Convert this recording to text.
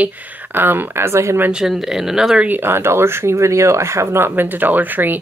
As I had mentioned in another Dollar Tree video, I have not been to Dollar Tree.